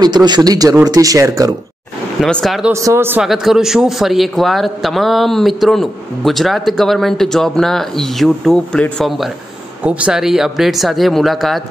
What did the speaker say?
મિત્રો સુધી જરૂરથી શેર કરો. નમસ્કાર દોસ્તો, સ્વાગત કરું છું ફરી એકવાર તમામ મિત્રોનું ગુજરાત ગવર્મેન્ટ જોબના યુટ્યુબ પ્લેટફોર્મ પર. ખૂબ સારી અપડેટ સાથે મુલાકાત.